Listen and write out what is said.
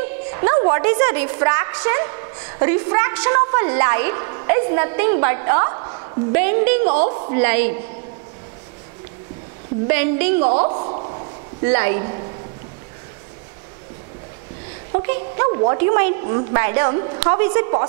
Now what is a refraction? Refraction of a light is nothing but a bending of light. Bending of light. Okay, now what you might, madam, how is it possible?